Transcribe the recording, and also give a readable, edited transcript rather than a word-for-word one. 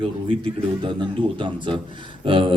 रोहित तिकडे होता, नंदू होता आमचा.